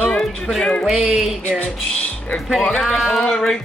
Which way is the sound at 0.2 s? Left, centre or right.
Centre.